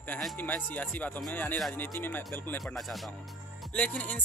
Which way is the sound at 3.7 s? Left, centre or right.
Left.